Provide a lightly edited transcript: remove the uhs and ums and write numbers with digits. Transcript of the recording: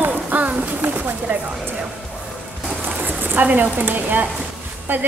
Picnic blanket I got too. I haven't opened it yet. But